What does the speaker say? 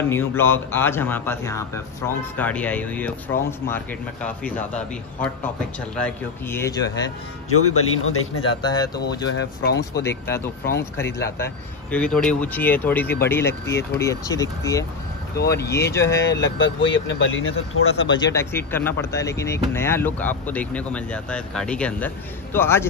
New blog. आज हमारे पास यहाँ पे फ्रॉन्क्स गाड़ी आई हुई है। फ्रॉन्क्स मार्केट में काफ़ी ज़्यादा अभी हॉट टॉपिक चल रहा है, क्योंकि ये जो है जो भी बलेनो देखने जाता है तो वो जो है फ्रॉन्क्स को देखता है तो फ्रॉन्क्स खरीद लाता है, क्योंकि थोड़ी ऊंची है, थोड़ी सी बड़ी लगती है, थोड़ी अच्छी दिखती है। तो और ये जो है लगभग वही अपने बलेनो से थोड़ा सा बजट एक्सीड करना पड़ता है, लेकिन एक नया लुक आपको देखने को मिल जाता है इस गाड़ी के अंदर। तो आज